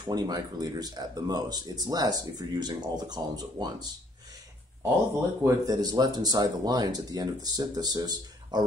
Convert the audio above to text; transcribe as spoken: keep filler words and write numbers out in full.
twenty microliters at the most. It's less if you're using all the columns at once. All of the liquid that is left inside the lines at the end of the synthesis are